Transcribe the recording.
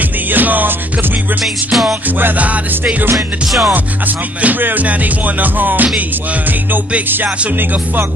The alarm, cause we remain strong, whether out of state or in the charm. I speak the real, now they wanna harm me. Ain't no big shot, so nigga fuck.